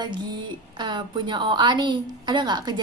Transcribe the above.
Lagi punya OA nih, ada nggak?